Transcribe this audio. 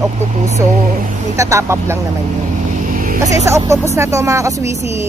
Octopus. So, ita-top up lang naman yun. Kasi sa Octopus na to, mga kaswisi,